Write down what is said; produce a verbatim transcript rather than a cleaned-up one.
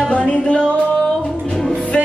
Ebony glow.